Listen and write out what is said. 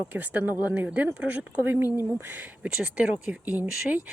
Років встановлений один прожитковий мінімум, від 6 років інший.